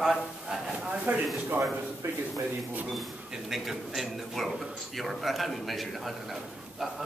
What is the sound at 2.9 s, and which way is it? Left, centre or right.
Speech, centre.